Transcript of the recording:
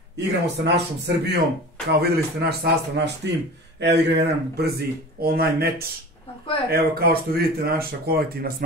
Igramo sa našom Srbijom, kao videli ste naš sastav, naš tim. Evo igram jedan brzi online meč. Tako je. Evo, kao što vidite, naša kolektivna snaga.